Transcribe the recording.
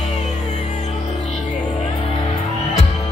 Yeah.